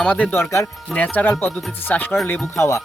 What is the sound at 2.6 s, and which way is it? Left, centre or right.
Music, left.